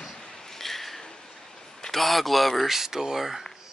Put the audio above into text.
Dog Lovers store.